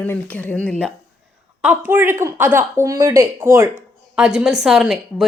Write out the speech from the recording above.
എനിക്കറിയുന്നില്ല. അപ്പോഴേക്കും അതാ ഉമ്മയുടെ കോൾ അജ്മൽ സാറിന്.